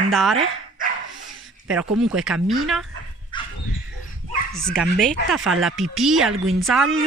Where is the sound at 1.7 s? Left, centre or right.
Centre.